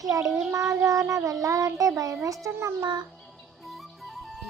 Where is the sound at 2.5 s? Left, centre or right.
Right.